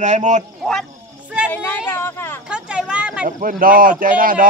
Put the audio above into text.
ไหนหมด เสื้อหน้าดอค่ะ เข้าใจว่ามัน แอปเปิลดอใจหน้าดอ